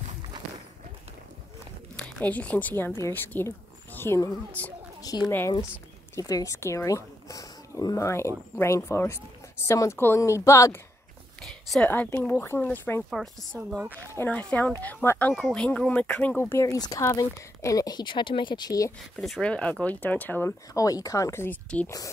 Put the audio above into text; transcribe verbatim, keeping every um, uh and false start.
As you can see, I'm very scared of humans. Humans. They're very scary in my rainforest. Someone's calling me bug. So I've been walking in this rainforest for so long, and I found my uncle Hingle McCringleberry's carving, and he tried to make a chair, but it's really ugly. Don't tell him. Oh wait, you can't because he's dead.